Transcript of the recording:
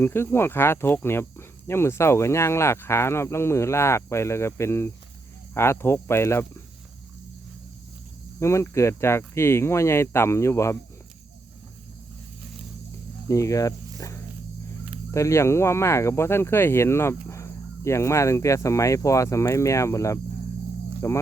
คืองัวขาถกเนี่ยครับยามมื้อเช้าก็ย่างลากขาเนาะครับลางมื้อลากไปแล้วก็เป็น ขาถกไปแล้ว คือมันเกิดจากที่งัวใหญ่ต่ำอยู่บ่ครับ นี่ก็ แต่เลี้ยงงัวมาก็บ่ทันเคยเห็นเนาะครับ เลี้ยงมาตั้งแต่สมัยพ่อสมัยแม่หมดแล้ว ก็มา